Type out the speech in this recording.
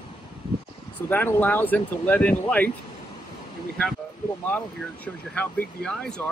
So that allows them to let in light. And we have a little model here that shows you how big the eyes are.